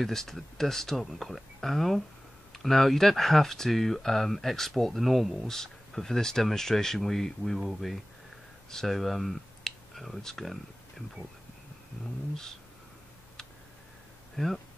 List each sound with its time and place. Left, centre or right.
0.0 s speech: centre
5.5 s speech: centre
8.8 s speech: centre
14.3 s speech: centre